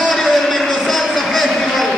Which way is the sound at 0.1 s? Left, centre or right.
Centre.